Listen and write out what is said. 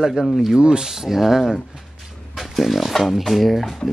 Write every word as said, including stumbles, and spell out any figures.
Talagang use. Yan. Ganyan, from here.